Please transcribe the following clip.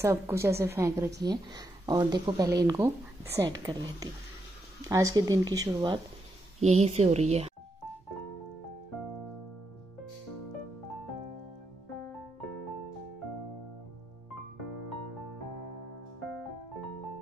सब कुछ ऐसे फेंक रखी है। और देखो पहले इनको सेट कर लेती हूँ। आज के दिन की शुरुआत यहीं से हो रही है।